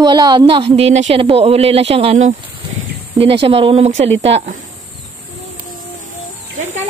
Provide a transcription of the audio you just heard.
Wala na, hindi na siya, wala na siyang ano. Hindi na siya marunong magsalita. Diyan ka.